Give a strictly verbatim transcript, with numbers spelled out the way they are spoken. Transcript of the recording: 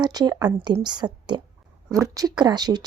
चे अंतिम सत्य. वृश्चिक राशीच्या.